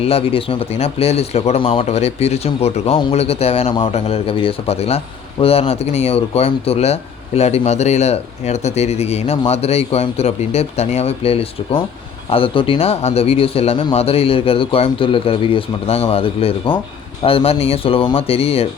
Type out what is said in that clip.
எல்லா வீடியோஸுமே பார்த்தீங்கன்னா ப்ளேலிஸ்ட்டில் கூட மாவட்டம் வரைய பிரிச்சும் போட்டிருக்கோம். உங்களுக்கு தேவையான மாவட்டங்களில் இருக்க வீடியோஸை பார்த்துக்கலாம். உதாரணத்துக்கு நீங்கள் ஒரு கோயம்புத்தூரில் இல்லாட்டி மதுரையில் இடத்த தேடி இருக்கீங்கன்னா மதுரை கோயம்புத்தூர் அப்படின்ட்டு தனியாகவே ப்ளேலிஸ்ட் இருக்கும். அதை தொட்டினா அந்த வீடியோஸ் எல்லாமே மதுரையில் இருக்கிறது, கோயம்புத்தூரில் இருக்கிற வீடியோஸ் மட்டும்தாங்க அதுக்குள்ளே இருக்கும். அது மாதிரி நீங்கள் சுலபமாக தேடி.